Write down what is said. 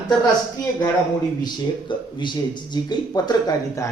आंतरराष्ट्रीय घडामोडी विषयाची जी काही पत्रकारिता.